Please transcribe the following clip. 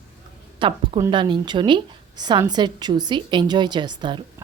తప్పకుండా నించొని సన్సెట్ చూసి ఎంజాయ్ చేస్తారు.